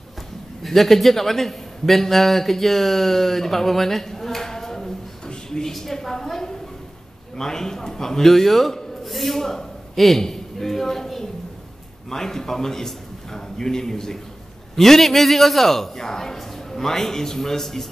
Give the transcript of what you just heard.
Dia kerja kat mana? Band, kerja department mana? Which department My department. Do you Do you work? In? Do you work in? My department is unit music. Unit music also? Yeah. My instruments is